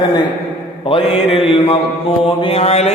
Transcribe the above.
ഗൈറിൽ മഗ്ദൂബി.